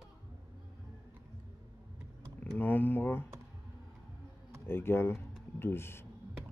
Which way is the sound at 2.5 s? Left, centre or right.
Left.